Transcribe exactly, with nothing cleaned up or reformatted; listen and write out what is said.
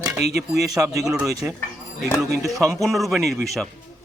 এই যে পুঁইয়ের সাপ যেগুলো রয়েছে, এগুলো কিন্তু সম্পূর্ণরূপে নির্বিষ সাপ।